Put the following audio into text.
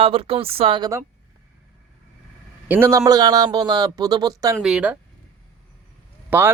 എല്ലാവർക്കും സ്വാഗതം. ഇന്ന് നമ്മൾ കാണാൻ പോകുന്ന പുതുപുത്തൻ വീട്.